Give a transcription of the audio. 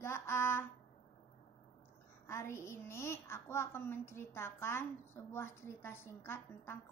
3A. Hari ini aku akan menceritakan sebuah cerita singkat tentang.